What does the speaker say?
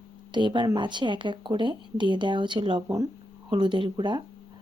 তো এবার মাছে এক এক করে দিয়ে দেওয়া হচ্ছে লবণ, হলুদের গুঁড়া।